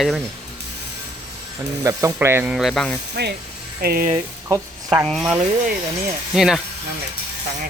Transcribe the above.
ใช่ไหมเนี่ย มันแบบต้องแปลงอะไรบ้างไง ไม่เออเขาสั่งมาเลยแต่เนี่ย นี่นะ นั่นแหละสั่งให้